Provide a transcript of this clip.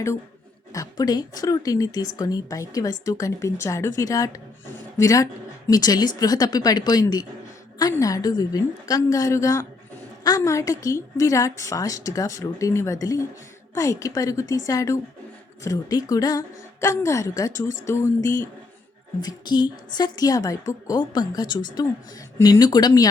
అప్పుడే ఫ్రూటీని తీసుకొని పైకి వస్తూ కనిపించాడు విరాట్. విరాట్, మీ చెల్లి స్పృహ తప్పి పడిపోయింది అన్నాడు వివిన్ కంగారుగా. ఆ మాటకి విరాట్ ఫాస్ట్గా ఫ్రూటీని వదిలి పైకి పరుగు తీశాడు. ఫ్రూటీ కూడా కంగారుగా చూస్తూ ఉంది. విక్కీ సత్య వైపు కోపంగా చూస్తూ, నిన్ను కూడా మీ